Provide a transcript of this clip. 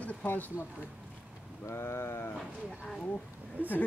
返してもらって。